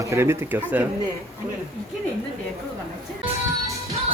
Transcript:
그래 밑에 게 없어요? 없네. 아니 있긴 있는데 그거가 맞지?